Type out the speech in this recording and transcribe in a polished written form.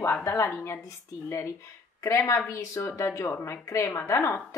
Riguarda la linea Distillery, crema viso da giorno e crema da notte.